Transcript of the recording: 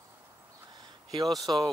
He also